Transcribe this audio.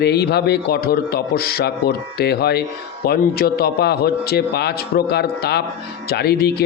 এইভাবে কঠোর তপস্যা করতে হয়। পঞ্চতপা হচ্ছে 5 প্রকার তাপ। চারিদিকে।